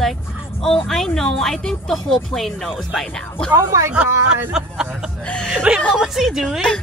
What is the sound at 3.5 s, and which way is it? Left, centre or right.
Speech, right.